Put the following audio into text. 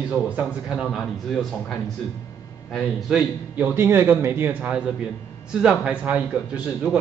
说我上次看到哪里，是不是又重看一次？哎，所以有订阅跟没订阅差在这边。事实上还差一个，就是如果。